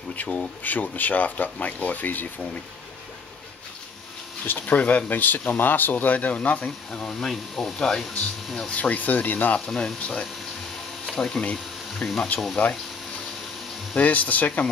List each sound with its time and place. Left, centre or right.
0.2 s speech: left
4.5 s speech: left
6.9 s speech: centre
8.0 s speech: centre
8.6 s speech: left
9.7 s speech: centre
9.9 s speech: centre
12.0 s speech: left
13.9 s speech: left